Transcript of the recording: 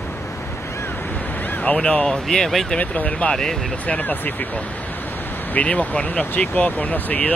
A unos 10, 20 metros del mar, del Océano Pacífico. Vinimos con unos chicos, con unos seguidores.